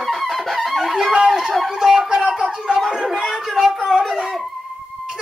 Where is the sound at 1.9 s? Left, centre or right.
Right.